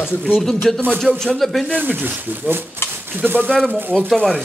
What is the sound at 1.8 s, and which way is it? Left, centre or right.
Speech, right.